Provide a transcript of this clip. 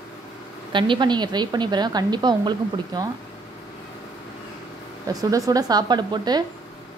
கண்டிப்பாக நீங்கள் ட்ரை பண்ணி பாருங்கள், கண்டிப்பாக உங்களுக்கும் பிடிக்கும். இப்போ சுட சுட சாப்பாடு போட்டு.